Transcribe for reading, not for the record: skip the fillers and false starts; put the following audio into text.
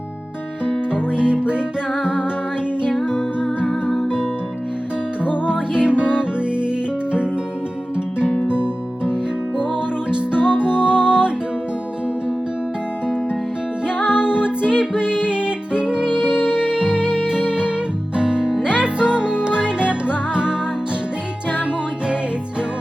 Твої питання, твої молитви поруч з тобою. Я у цій битві, не сумуй, не плач, дитя моє.